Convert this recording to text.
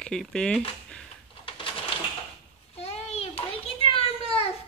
Creepy. Hey, you're breaking the arm.